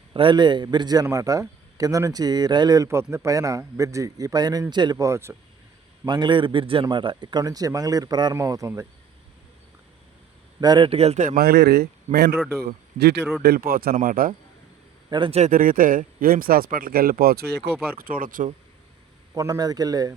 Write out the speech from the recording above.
Railway bridge అనమాట. కింద నుంచి రైలు వెళ్ళిపోతుంది, పైన బ్రిడ్జి, ఈ పైనుంచి వెళ్ళిపోవచ్చు. మంగళగిరి బ్రిడ్జి అనమాట. ఇక్కడ నుంచి మంగళగిరి ప్రారంభమవుతుంది. డైరెక్ట్గా వెళ్తే Mangalagiri main road, GT road వెళ్ళిపోవచ్చు అనమాట. ఎడం చేయి తిరిగితే ఎయిమ్స్ హాస్పిటల్కి వెళ్ళిపోవచ్చు, ఎకో పార్క్ చూడొచ్చు, కొండ మీదకి వెళ్ళే.